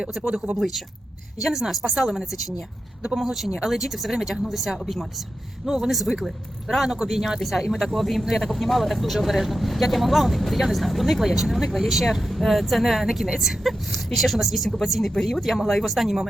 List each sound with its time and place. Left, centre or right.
0.0 s speech: centre
6.8 s speech: centre
7.2 s speech: centre